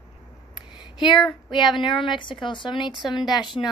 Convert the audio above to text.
Here we have an Aeromexico 787-9.